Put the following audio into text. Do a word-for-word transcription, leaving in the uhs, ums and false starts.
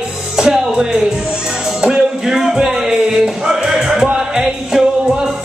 Tell me, will you be my angel of